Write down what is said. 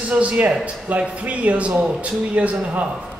Scissors yet, like 3 years old, 2 years and a half.